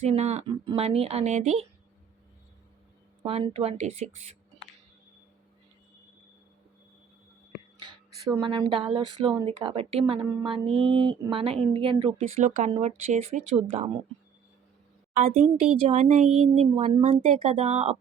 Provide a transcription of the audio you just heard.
Money అనేది 126. So మనం డాలర్స్లో ఉంది కాబట్టి మనం మనీ మన ఇండియన్ రూపీస్లో కన్వర్ట్ చేసి చూద్దాము. అదేంటి, జాయిన్ అయ్యింది వన్ మంతే కదా.